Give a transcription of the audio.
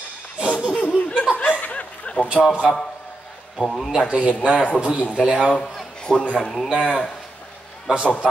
ผมชอบครับ ผมอยากจะเห็นหน้าคุณผู้หญิงแต่แล้ว คุณหันหน้า มาสบตา